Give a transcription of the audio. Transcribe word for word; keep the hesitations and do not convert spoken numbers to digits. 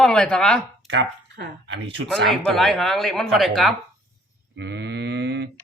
องไว้ตา ครับ ค่ะ อันนี้ชุด มันเลข สามตัว บ่หลายหางเลขมันบ่ได้กลับ อืม